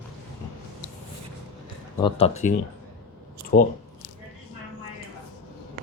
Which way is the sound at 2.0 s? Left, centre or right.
Left.